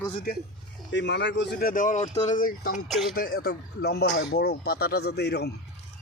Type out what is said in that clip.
কচুটা, এই মানার কচুটা দেওয়ার অর্থ হলো যে তামুকটা যাতে এত লম্বা হয়, বড় পাতাটা যাতে এরকম।